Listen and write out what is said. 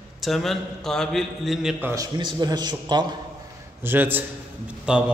ثمن قابل للنقاش. بالنسبة لهاد الشقة جات بالطابق.